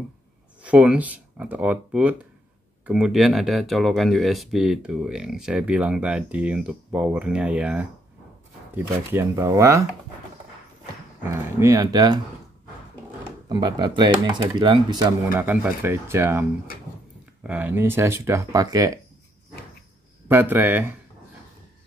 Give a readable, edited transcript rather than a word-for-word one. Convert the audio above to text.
Phones atau output, kemudian ada colokan USB itu yang saya bilang tadi untuk powernya ya. Di bagian bawah, nah ini ada tempat baterai, ini yang saya bilang bisa menggunakan baterai jam. Nah, ini saya sudah pakai baterai.